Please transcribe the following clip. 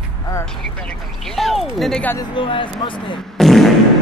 All right. You better come get it. Oh! Then they got this little ass Mustang.